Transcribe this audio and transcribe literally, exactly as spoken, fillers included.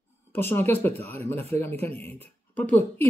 Possono anche aspettare, me ne frega mica niente. Proprio.